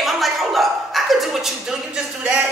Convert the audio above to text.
I'm like, hold up. I could do what you do. You just do that.